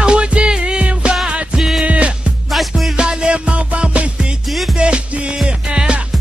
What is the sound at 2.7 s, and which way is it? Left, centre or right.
Music, centre.